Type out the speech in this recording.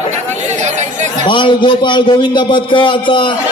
Bal Gopal Govinda पथकाचा.